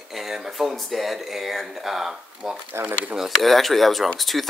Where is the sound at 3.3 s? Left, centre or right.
Centre.